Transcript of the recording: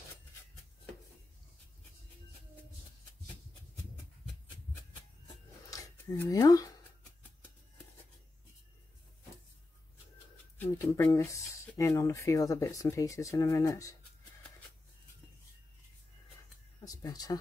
There we are. And we can bring this in on a few other bits and pieces in a minute. That's better.